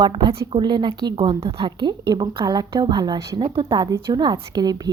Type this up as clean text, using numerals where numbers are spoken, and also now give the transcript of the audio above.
বট ভাজি করলে নাকি গন্ধ থাকে এবং কালারটাও ভালো আসে না, তো তাদের জন্য আজকের এই।